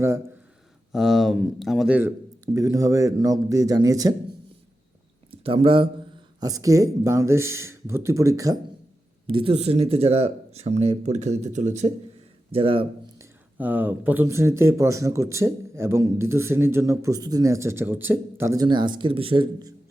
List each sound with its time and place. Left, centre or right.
0.9 s speech: centre
5.3 s speech: right
13.1 s speech: centre